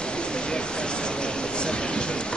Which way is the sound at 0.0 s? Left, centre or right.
Left.